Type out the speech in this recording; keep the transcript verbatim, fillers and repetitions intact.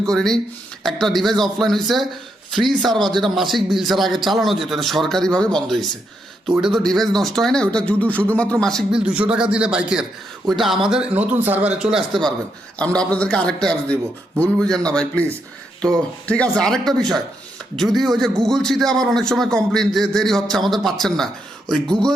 করিনি। একটা device offline হয়েছে, ফ্রি সার্ভার যেটা মাসিক বিল ছাড়া আগে চালানো যেত, এটা সরকারিভাবে বন্ধ হয়েছে। তো ওইটা তো ডিভাইস নষ্ট হয় না, ওইটা শুধু শুধুমাত্র মাসিক বিল দুশো টাকা দিলে বাইকের ওইটা আমাদের নতুন সার্ভারে চলে আসতে পারবেন। আমরা আপনাদেরকে আরেকটা অ্যাপস দিব, ভুল বুঝেন না ভাই প্লিজ। তো ঠিক আছে, আরেকটা বিষয়, যদি ওই যে গুগল শিটে আবার অনেক সময় কমপ্লেন যে দেরি হচ্ছে, আমাদের পাচ্ছেন না, ওই গুগল।